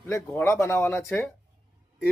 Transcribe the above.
એટલે ઘોડા બનાવવાના છે.